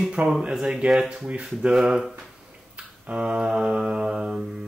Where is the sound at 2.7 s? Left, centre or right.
Right.